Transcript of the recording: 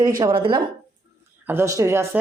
রিক্সা ভাড়া দিলাম, আর 10টা আছে।